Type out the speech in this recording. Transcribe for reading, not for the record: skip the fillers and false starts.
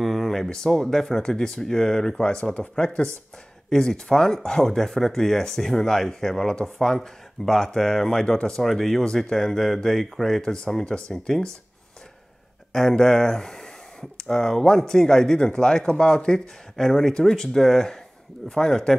Maybe so. Definitely this requires a lot of practice. Is it fun? Oh, definitely yes. Even I have a lot of fun, but my daughters already use it and they created some interesting things. And one thing I didn't like about it, and when it reached the final